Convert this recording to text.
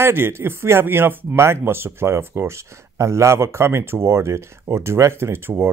It if we have enough magma supply, of course, and lava coming toward it or directing it toward.